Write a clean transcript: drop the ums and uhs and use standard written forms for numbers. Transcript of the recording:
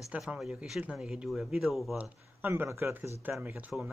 Stefan vagyok, és itt lennék egy újabb videóval, amiben a következő terméket fogom.